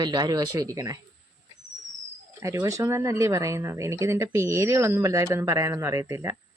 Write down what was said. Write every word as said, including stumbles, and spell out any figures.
അരുവശം ഇരിക്കണേ. അരുവശം തന്നെയല്ലേ പറയുന്നത്? എനിക്കിതിന്റെ പേരുകളൊന്നും വലുതായിട്ടൊന്നും പറയാനൊന്നും അറിയത്തില്ല.